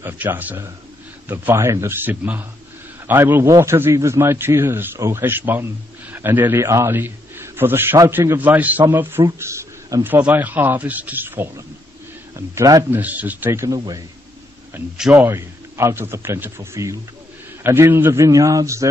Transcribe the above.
Of Jazer, the vine of Sibmah. I will water thee with my tears, O Heshbon and Elealeh, for the shouting of thy summer fruits and for thy harvest is fallen, and gladness is taken away, and joy out of the plentiful field, and in the vineyards there